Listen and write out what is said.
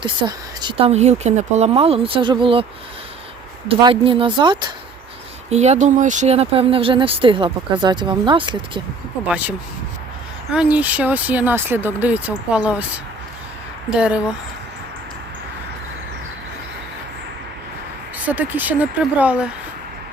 Чи там гілки не поламало. Ну, це вже було 2 дні назад. І я думаю, що я, напевне, вже не встигла показати вам наслідки. Побачимо. А ні, ще ось є наслідок. Дивіться, впало ось дерево. Все-таки ще не прибрали.